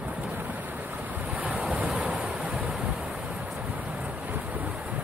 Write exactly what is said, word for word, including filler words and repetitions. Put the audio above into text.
(no speech)